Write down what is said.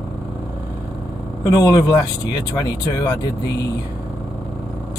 And all of last year, 22, I did the